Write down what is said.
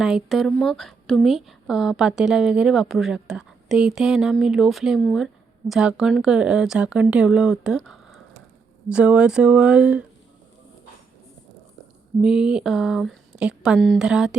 नाहीतर मग तुम्ही पातेला वगैरे वापरू शकता. ते इथे आहे ना, मी लो फ्लेमवर झाकण ठेवलं होतं. जवळजवळ मी एक 15 ते.